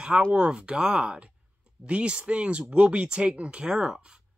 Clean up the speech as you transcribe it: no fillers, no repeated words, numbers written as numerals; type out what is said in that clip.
Power of God, these things will be taken care of.